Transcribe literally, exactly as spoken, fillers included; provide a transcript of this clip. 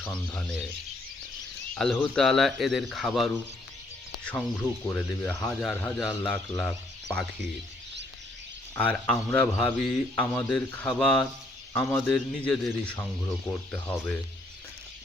সন্ধানে। আল্লাহ তাআলা এদের খাবারও সংগ্রহ করে দেবে হাজার হাজার লাখ লাখ পাখির। আর আমরা ভাবি আমাদের খাবার আমাদের নিজেদেরই সংগ্রহ করতে হবে।